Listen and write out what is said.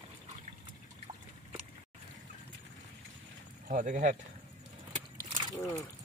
Oh, take a head.